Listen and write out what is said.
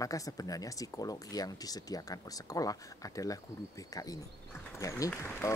Maka sebenarnya psikolog yang disediakan oleh sekolah adalah guru BK ini. Ya, ini.